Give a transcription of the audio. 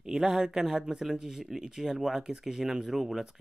الا كان هاد مثلا الاتجاه المعاكس كيجينا مزروب ولا.